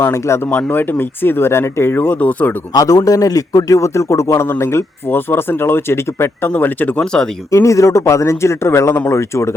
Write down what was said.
ആണെങ്കിൽ അത് മണ്ണുമായിട്ട് മിക്സ് ചെയ്ത് വരാനായിട്ട് 70 ദിവസം എടുക്കും. അതുകൊണ്ട് തന്നെ ലിക്വിഡ് രൂപത്തിൽ കൊടുക്കുകയാണെന്നുണ്ടെങ്കിൽ ഫോസ്ഫറസിന്റെ അളവ് ചെടിക്ക് പെട്ടെന്ന് വലിച്ചെടുക്കാൻ സാധിക്കും. ഇനി ഇതിലോട്ട് 15 ലിറ്റർ വെള്ളം നമ്മൾ ഒഴിച്ചു കൊടുക്കണം.